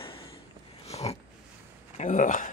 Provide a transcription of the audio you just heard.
Ugh.